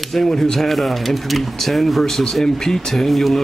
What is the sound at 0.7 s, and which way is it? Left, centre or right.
Speech, centre.